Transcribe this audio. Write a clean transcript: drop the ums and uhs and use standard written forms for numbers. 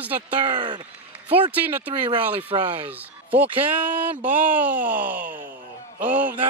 The third. 14-3 Rally Fries. Full count ball. Oh, that.